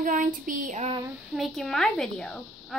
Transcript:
I'm going to be making my video.